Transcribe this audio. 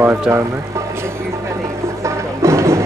Drive down there.